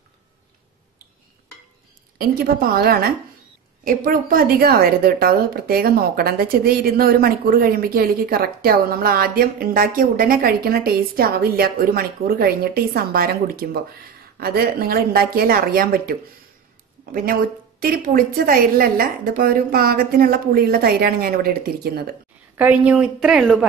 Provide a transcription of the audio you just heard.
എനിക്കിപ്പോൾ പാകമാണ്. എപ്പോഴും ഉപ്പ് അധികം ആവരുത് കേട്ടോ, അത് പ്രത്യേകം നോക്കണം. എന്താ വെച്ചാൽ ഇത് ഇരുന്ന് ഒരു മണിക്കൂർ കഴിയുമ്പോഴേക്കും അതിലേക്ക് കറക്റ്റ് ആവും. നമ്മൾ ആദ്യം ഉണ്ടാക്കിയ ഉടനെ കഴിക്കുന്ന ടേസ്റ്റ് ആവില്ല ഒരു മണിക്കൂർ കഴിഞ്ഞിട്ട് ഈ സംഭാരം കുടിക്കുമ്പോൾ. അത് നിങ്ങൾ ഉണ്ടാക്കിയാൽ അറിയാൻ പറ്റും. പിന്നെ ഒത്തിരി പുളിച്ച തൈരിലല്ല, ഇതിപ്പോൾ ഒരു പാകത്തിനുള്ള പുളിയുള്ള തൈരാണ് ഞാനിവിടെ എടുത്തിരിക്കുന്നത്. കഴിഞ്ഞു, ഇത്രയേ ഉള്ളൂ.